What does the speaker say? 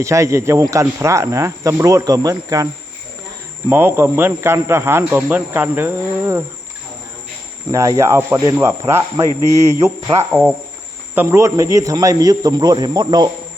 ใช่จะวงการพระนะตำรวจก็เหมือนกัน หมอก็เหมือนกันทหารก็เหมือนกันเด้อ นะอย่าเอาประเด็นว่าพระไม่ดียุบพระออกตำรวจไม่ดีทำไมไม่ยุบตำรวจให้หมดเนาะ